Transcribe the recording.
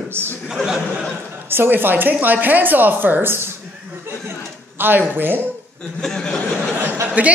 So if I take my pants off first, I win? The game.